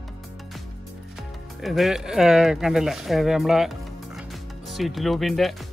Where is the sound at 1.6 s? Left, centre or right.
Centre.